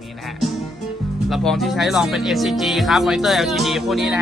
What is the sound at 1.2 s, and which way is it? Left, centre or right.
Speech, centre.